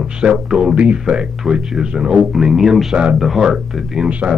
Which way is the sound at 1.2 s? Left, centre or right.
Centre.